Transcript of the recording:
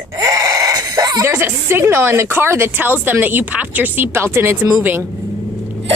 There's a signal in the car that tells them that you popped your seatbelt and it's moving.